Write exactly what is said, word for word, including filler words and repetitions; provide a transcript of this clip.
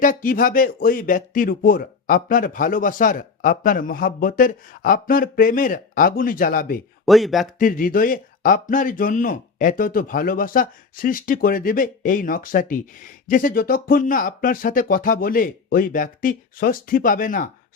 এটা কিভাবে ওই ব্যক্তির উপর আপনার ভালোবাসার, আপনার মহাব্বতের, আপনার প্রেমের আগুন জ্বালাবে, ওই ব্যক্তির হৃদয়ে আপনার জন্য এত এত ভালোবাসা সৃষ্টি করে দেবে এই নকশাটি, যে সে যতক্ষণ না আপনার সাথে কথা বলে ওই ব্যক্তি স্বস্তি পাবে না।